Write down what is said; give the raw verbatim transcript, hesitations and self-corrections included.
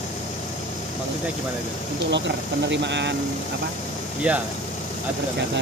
Maksudnya gimana itu? Untuk loker penerimaan apa? Iya, ada. Pekerja.